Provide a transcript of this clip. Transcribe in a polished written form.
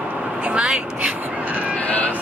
Hey, Mike. Yes.